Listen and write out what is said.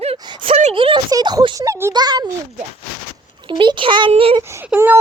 Sana gülümseydi hoşuna gider miydi? Bir kendini.